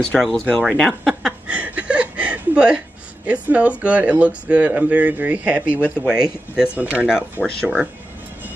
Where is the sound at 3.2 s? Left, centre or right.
Centre.